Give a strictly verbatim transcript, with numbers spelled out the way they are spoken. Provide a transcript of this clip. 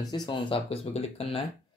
Songs, आपको इस पर क्लिक करना है।